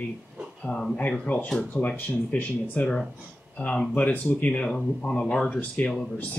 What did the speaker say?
agriculture, collection, fishing, etc. But it's looking at on a larger scale over